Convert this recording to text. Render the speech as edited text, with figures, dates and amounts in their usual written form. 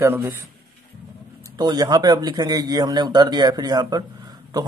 अनुदिश। तो यहाँ पे अब लिखेंगे, ये हमने उतार दिया है। फिर यहाँ पर तो।